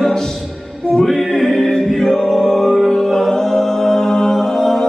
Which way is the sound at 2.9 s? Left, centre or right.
Centre.